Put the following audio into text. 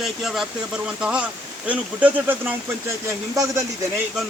ಪಂಚಾಯಿತಿಯ ವ್ಯಾಪ್ತಿಗೆ ಬರುವಂತಹ ಏನು ಗುಡ್ಡದೊಡ್ಡ ಗ್ರಾಮ ಪಂಚಾಯಿತಿಯ ಹಿಂಭಾಗದಲ್ಲಿದ್ದೇನೆ. ಈಗ.